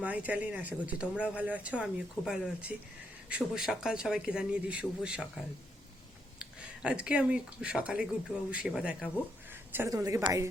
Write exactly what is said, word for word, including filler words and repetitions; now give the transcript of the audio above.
My channel. আশা করছি তোমরাও ভালো আছো, আমিও খুব ভালো আছি। শুভ সকাল সবাইকে জানিয়ে দিই, শুভ সকাল। আজকে আমি সকালে গুড্ডুবাবু সেবা দেখাবো। চলো তোমাদেরকে বাইরে।